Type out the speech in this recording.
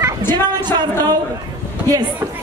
Gdzie mamy czwartą? Jest.